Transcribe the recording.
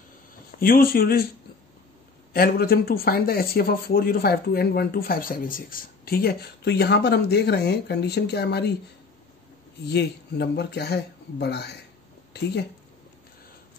Use Euler's algorithm to find the HCF of 4052 and 12576। ठीक है, तो यहाँ पर हम देख रहे हैं कंडीशन क्या है हमारी, ये नंबर क्या है, बड़ा है, ठीक है।